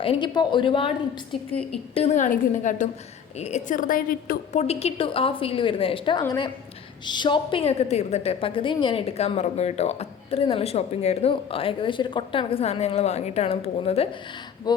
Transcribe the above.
എനിക്കിപ്പോൾ ഒരുപാട് ലിപ്സ്റ്റിക്ക് ഇട്ടെന്ന് കാണിക്കുന്നതിനെക്കാട്ടും ചെറുതായിട്ട് ഇട്ടു പൊടിക്കിട്ടു ആ ഫീൽ വരുന്നതാണ് ഇഷ്ടം. അങ്ങനെ ഷോപ്പിംഗ് ഒക്കെ തീർന്നിട്ട് പകുതിയും ഞാൻ എടുക്കാൻ മറന്നു കേട്ടോ. അത്രയും നല്ല ഷോപ്പിംഗ് ആയിരുന്നു. ഏകദേശം ഒരു കൊട്ടക്കണക്ക് സാധനം ഞങ്ങൾ വാങ്ങിയിട്ടാണ് പോകുന്നത്. അപ്പോൾ.